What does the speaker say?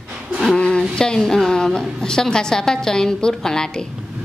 Sankhuwasabha Chainpur फलाटे।